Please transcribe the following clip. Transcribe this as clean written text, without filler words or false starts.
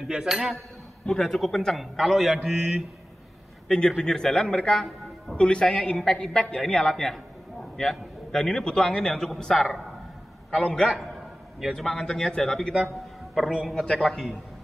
Biasanya udah cukup kenceng. Kalau yang di pinggir-pinggir jalan mereka tulisannya impact-impact ya, ini alatnya ya. Dan ini butuh angin yang cukup besar. Kalau enggak ya cuma ngencengnya aja, tapi kita perlu ngecek lagi.